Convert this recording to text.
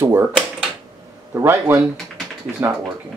To work. The right one is not working.